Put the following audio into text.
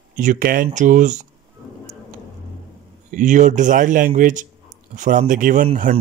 You can choose your desired language from the given